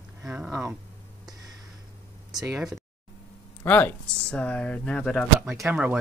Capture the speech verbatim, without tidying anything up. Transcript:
Um, see you over there. Right, so now that I've got my camera working.